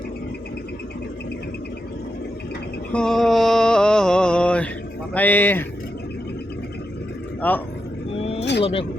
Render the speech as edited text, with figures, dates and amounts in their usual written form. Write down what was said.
โอ้ย เอา รถ